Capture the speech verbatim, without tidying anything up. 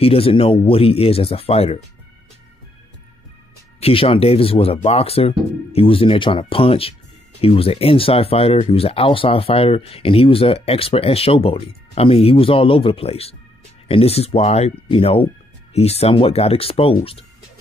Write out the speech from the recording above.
He doesn't know what he is as a fighter. Keyshawn Davis was a boxer. He was in there trying to punch. He was an inside fighter. He was an outside fighter. And he was an expert at showboating. I mean, he was all over the place. And this is why, you know, he somewhat got exposed.